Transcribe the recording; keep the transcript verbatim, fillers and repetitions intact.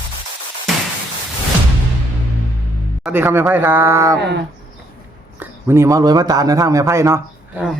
สวัสดีครับแม่ไพ่ครับ วันนี้หมารวยมาตามในทางแม่ไพ่เนาะ จ้า